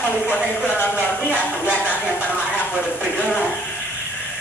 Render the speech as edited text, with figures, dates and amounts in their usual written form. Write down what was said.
24th and 12 We have some guys out here in front of my house with a gun.